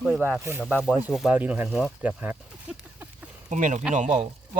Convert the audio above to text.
เคยว่าคนดอกบ่าวบอยสูกบ่าวดินหันหัวเกือบหัก บ่แม่นดอกพี่น้องบ่